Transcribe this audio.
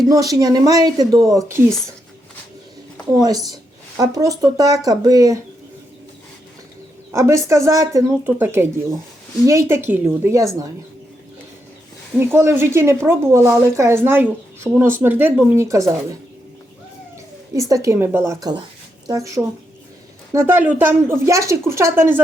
Відношення не маєте до кіз. Ось. А просто так, аби сказати, ну, то таке діло. Є й такі люди, я знаю. Ніколи в житті не пробувала, але я знаю, що воно смердить, бо мені казали. І з такими балакала. Так що, Наталю, там в ящик курчата не.